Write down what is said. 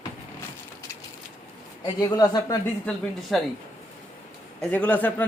এই যেগুলো আছে আপনার ডিজিটাল প্রিন্টের শাড়ি, এই যেগুলো আছে আপনার।